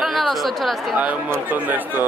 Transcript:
A las 8 las tiendas. Hay un montón de estos.